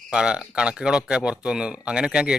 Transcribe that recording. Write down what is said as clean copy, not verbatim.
കണക്കുകളൊക്കെ പുറത്തു വന്നു. അങ്ങനെയൊക്കെ ഞാൻ.